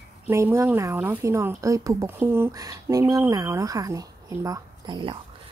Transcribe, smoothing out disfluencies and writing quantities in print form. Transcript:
ในเมืองหนาวเนาะพี่น้อง เอ้ย ปลูกบักหุ่งในเมืองหนาวเนาะค่ะ นี่ เห็นบ่ ได้แล้ว